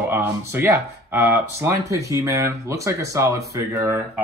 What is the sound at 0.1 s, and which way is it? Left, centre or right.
Speech, centre.